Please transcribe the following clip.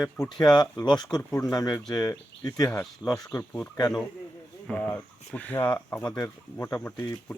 পুঠিয়া লস্করপুর নামের যে ইতিহাস, লস্করপুর কেন, বা পুঠিয়া আমাদের মোটামুটি।